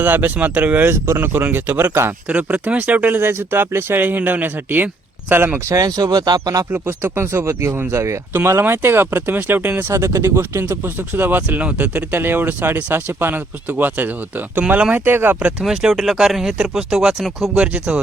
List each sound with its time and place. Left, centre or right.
0.0 s speech: right
1.0 s speech: right
2.2 s speech: right
5.6 s speech: right
6.7 s speech: right
7.0 s speech: right
9.9 s speech: right
15.0 s speech: right
15.6 s speech: centre
17.6 s speech: centre